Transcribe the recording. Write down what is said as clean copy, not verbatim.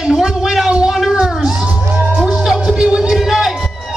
We're the Waydown Wanderers. We're stoked to be with you tonight.